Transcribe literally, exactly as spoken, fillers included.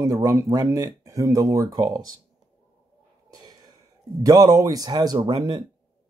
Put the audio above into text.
The remnant whom the Lord calls. God always has a remnant.